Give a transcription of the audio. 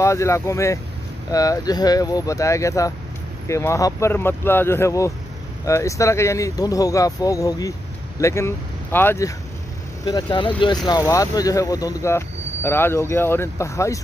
बाज़ इलाकों में जो है वो बताया गया था कि वहाँ पर मतलब जो है वो इस तरह का यानी धुंध होगा, फोग होगी, लेकिन आज फिर अचानक जो है इस्लामाबाद में जो है वो धुंध का राज हो गया और इंतहाई।